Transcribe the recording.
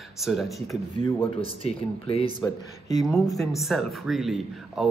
so that he could view what was taking place. But he moved himself really out.